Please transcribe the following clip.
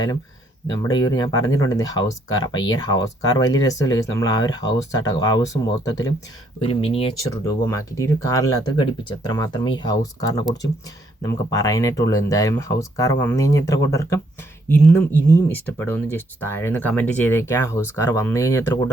നമ്മുടെ ഈ ഒരു ഞാൻ പറഞ്ഞിട്ടുണ്ട് ഇത് ഹൗസ് കാർ. അപ്പോൾ ഈ ഒരു ഹൗസ് കാർ വലിയ രസമില്ല. നമ്മൾ ആ ഒരു ഹൗസ് മൊത്തത്തിലും ഒരു മിനിയേച്ചർ രൂപമാക്കിയിട്ട് ഈ ഒരു കാറിനകത്ത് ഘടിപ്പിച്ച് അത്രമാത്രമേ ഈ ഹൗസ് കാറിനെ കുറിച്ചും നമുക്ക് പറയാനായിട്ടുള്ളൂ. എന്തായാലും ഹൗസ് കാർ വന്നു കഴിഞ്ഞാൽ എത്ര കൂട്ടർക്കും ഇന്നും ഇനിയും ഇഷ്ടപ്പെടുമെന്ന് ജസ്റ്റ് താഴെ ഒന്ന് കമൻറ്റ് ചെയ്തേക്കാം. ഹൗസ് കാർ വന്നു കഴിഞ്ഞാൽ എത്ര കൂട്ടർ.